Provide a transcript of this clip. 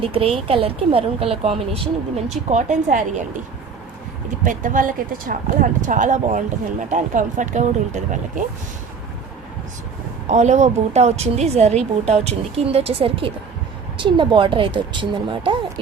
ఇది గ్రే కలర్కి maroon colour combination. ఇది మంచి కాటన్ శారీ అండి. ఇది పెద్దవాళ్ళకైతే చాలా అంటే చాలా బాగుంటుంది అనమాట. అండ్ కంఫర్ట్గా కూడా ఉంటుంది వాళ్ళకి. ఆల్ ఓవర్ బూటా వచ్చింది, జర్రీ బూటా వచ్చింది. కింద వచ్చేసరికి ఇది చిన్న బార్డర్ అయితే వచ్చిందనమాట.